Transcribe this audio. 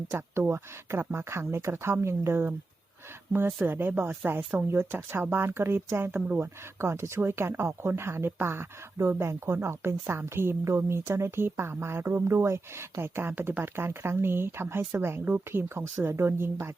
จับตัวกลับมาขังในกระท่อมอย่างเดิม เมื่อเสือได้เบาะแสทรงยศจากชาวบ้านก็รีบแจ้งตำรวจก่อนจะช่วยกันออกค้นหาในป่า โดยแบ่งคนออกเป็น3ทีม โดยมีเจ้าหน้าที่ป่าไม้ร่วมด้วย แต่การปฏิบัติการครั้งนี้ทำให้แสวงลูกทีมของเสือโดนยิงบาด